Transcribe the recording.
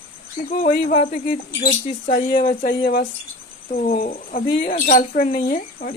देखो वही बात है कि जो चीज़ चाहिए वह चाहिए बस। तो अभी गर्लफ्रेंड नहीं है और।